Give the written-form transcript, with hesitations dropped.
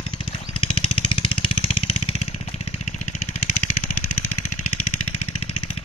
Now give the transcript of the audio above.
(no speech)